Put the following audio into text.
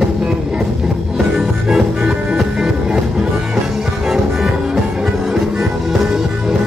(no speech)